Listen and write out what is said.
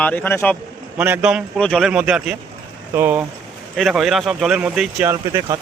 আর এখানে সব মানে একদম পুরো জলের মধ্যে আর কি। তো এই দেখো, এরা সব জলের মধ্যেই চেয়ার পেতে খাচ্ছে।